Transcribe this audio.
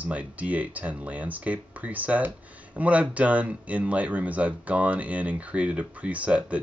My D810 landscape preset. And what I've done in Lightroom is I've gone in and created a preset that